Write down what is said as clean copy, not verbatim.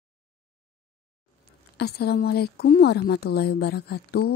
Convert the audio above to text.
Assalamualaikum warahmatullahi wabarakatuh.